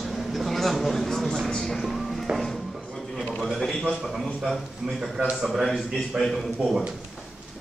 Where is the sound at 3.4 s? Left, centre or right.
Centre.